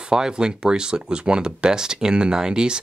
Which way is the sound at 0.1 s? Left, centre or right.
Centre.